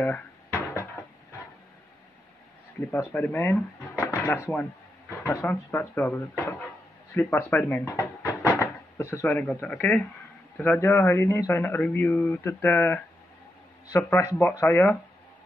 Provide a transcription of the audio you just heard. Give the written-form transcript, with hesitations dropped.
Selipar Spiderman. Last one. Last one, cepat, cepat, cepat. Selipar Spiderman. Bersesuaian dengan kotak. Okey. Itu saja hari ini saya nak review tentang surprise box saya.